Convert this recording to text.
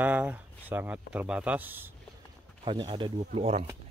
Sangat terbatas, hanya ada 20 orang.